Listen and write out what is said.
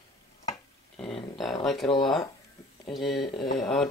And I like it a lot. I would